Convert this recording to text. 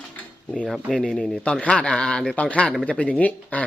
นี่นะครับนี่นี่นี่นี่ตอนคาดเนี่ยตอนคาดเนี่ยมันจะเป็นอย่างนี้